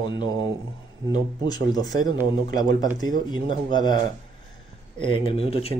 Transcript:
No puso el 2-0, no clavó el partido, y en una jugada en el minuto 80.